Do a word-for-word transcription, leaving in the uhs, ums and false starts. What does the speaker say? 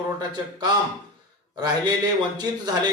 पुरवठ्याचे काम राहिलेले वंचित झाले.